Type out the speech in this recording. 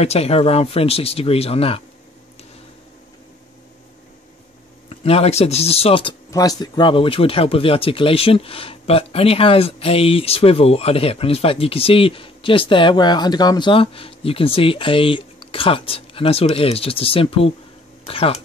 Rotate her around 360 degrees on that. Now, like I said, this is a soft plastic rubber, which would help with the articulation, but only has a swivel at the hip. And in fact, you can see just there where our undergarments are, you can see a cut, and that's all it is, just a simple cut.